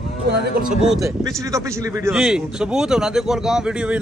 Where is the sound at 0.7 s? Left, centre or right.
Centre.